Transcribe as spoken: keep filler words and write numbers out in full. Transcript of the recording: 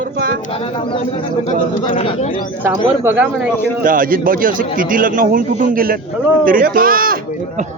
समोर बघा म्हणायचं. त्या अजित भाऊजी असे किती लग्न होऊन तुटून गेले तरी तो.